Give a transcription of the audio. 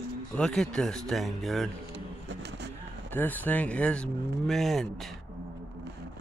Look at this thing, dude. This thing is mint.